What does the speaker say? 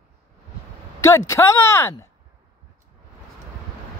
Good, come on!